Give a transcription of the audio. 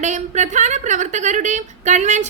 പ്രധാന പ്രവർത്തകരുടെയും കൺവെൻഷൻ.